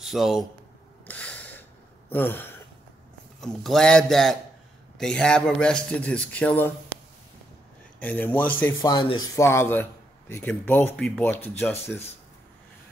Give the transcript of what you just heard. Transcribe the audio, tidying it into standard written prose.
So, I'm glad that they have arrested his killer. And then once they find his father, they can both be brought to justice.